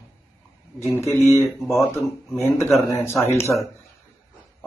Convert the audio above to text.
जिनके लिए बहुत मेहनत कर रहे हैं साहिल सर।